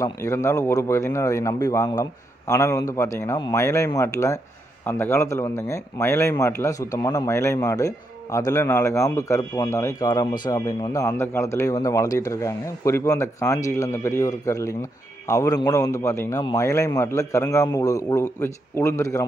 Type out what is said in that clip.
இருந்தாலும் ஒரு பகுதியினர் அதை நம்பி வாங்கலாம். ஆனால் வந்து பார்த்திங்கன்னா மயிலை மாட்டில் அந்த காலத்தில் வந்துங்க மயிலை மாட்டில் சுத்தமான மயிலை மாடு, அதில் 4 காம்பு கருப்பு வந்தாலே காராம்பசு அப்படின்னு வந்து அந்த காலத்துலேயே வந்து வளர்த்திட்டு இருக்காங்க. குறிப்பாக அந்த காஞ்சியில் அந்த பெரியவர் இருக்கார் இல்லைங்களா, அவரும் கூட வந்து பார்த்திங்கன்னா மயிலை மாட்டில் கருங்காம்பு உளுந்திருக்கிற.